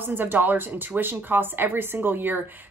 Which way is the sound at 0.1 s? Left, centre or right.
Right.